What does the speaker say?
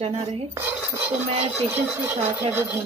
ना रहे। इसको मैं पेशेंस के साथ है वो भून।